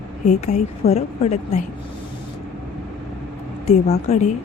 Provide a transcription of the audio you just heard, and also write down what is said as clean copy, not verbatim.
हे काही फरक पडत नाही. देवाकडे.